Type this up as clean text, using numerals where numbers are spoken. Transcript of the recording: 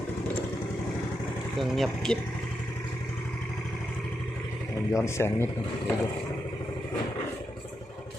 เครื่องเงียบกิ๊บ มันย้อนแสงนิดนึงเดี๋ยวดู